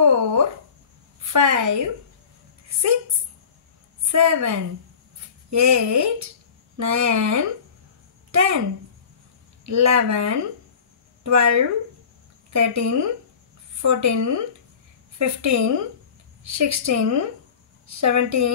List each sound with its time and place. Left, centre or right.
0.0 s a sound: right
4.1 s a woman's voice: right
9.7 s a woman's voice: right